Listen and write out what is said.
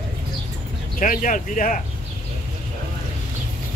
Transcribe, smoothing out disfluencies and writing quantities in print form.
Kenger 1 lira.